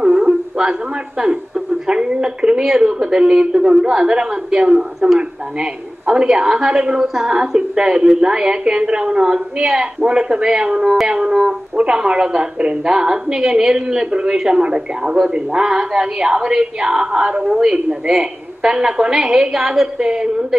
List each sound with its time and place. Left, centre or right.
0.0 s music: centre
1.9 s a woman's voice: centre